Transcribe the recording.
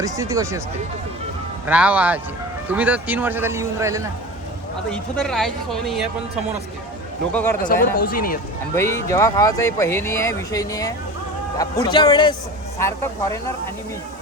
परिस्थिती कशी असते राहावाची? तुम्ही तर 3 वर्ष झाली येऊन राहिले ना. आता इथं तर राहायची सोय नाही आहे, पण समोर असते. लोक करतात आहे ना? समोर पाऊसही नाही येत. आणि भाई, जेव्हा खावायचा हे नाही आहे, विषय नाही आहे. पुढच्या वेळेस सार्थक फॉरेनर आणि मी.